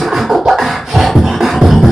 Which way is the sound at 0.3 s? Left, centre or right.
Centre.